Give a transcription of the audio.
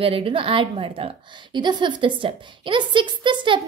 ಇವೆರಡನ್ನು ಆ್ಯಡ್ ಮಾಡಿದಾಗ ಇದು ಫಿಫ್ತ್ ಸ್ಟೆಪ್. ಇನ್ನು ಸಿಕ್ಸ್ತ್ ಸ್ಟೆಪ್.